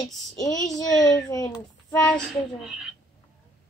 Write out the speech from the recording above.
It's easier and faster.